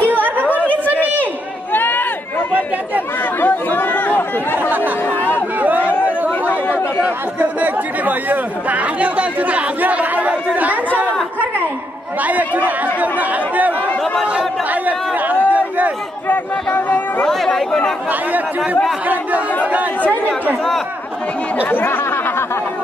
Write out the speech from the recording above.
अर्को कुन गीत सुन्ने? एकचोटि भयो। डान्स भर्खर गाए। भाइ एकचोटि हाँस्देऊ न, हाँस्देऊ। भाइ एकचोटि हाँस्देऊ। भाइ एकचोटि मुस्कान देऊ, मुस्कान। छैन।